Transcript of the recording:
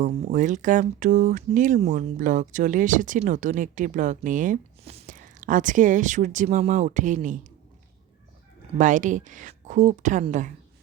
Welcome to Nilmoon blog. চলে এসেছি নতুন একটি ব্লগ নিয়ে। আজকে সূর্যি মামা উঠেইনি, বাইরে খুব ঠান্ডা।